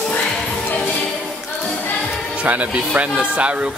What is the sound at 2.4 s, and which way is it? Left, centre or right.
Speech, right.